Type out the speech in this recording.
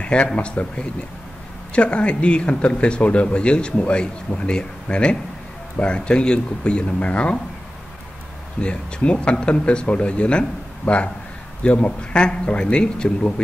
Head master page នេះចុះ ID content placeholder របស់យើងឈ្មោះអីឈ្មោះនេះមែនទេបាទអញ្ចឹងយើង copy ហ្នឹងមកនេះឈ្មោះ content placeholder យើងហ្នឹងបាទយកមក paste កន្លែងនេះជំនួស។